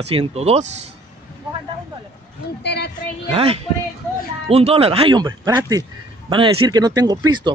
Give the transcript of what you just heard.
102. Ay, $1. Ay, hombre, espérate. Van a decir que no tengo pisto.